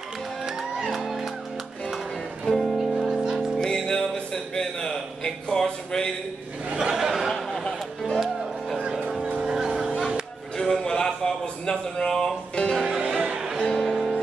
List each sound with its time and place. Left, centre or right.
0.5 s music: centre
2.4 s music: centre
3.5 s music: centre
5.2 s a sound: centre
6.9 s a sound: centre
8.0 s music: centre
9.4 s vehicle: centre
10.6 s a sound: centre
12.1 s music: centre
12.9 s music: centre
13.6 s music: centre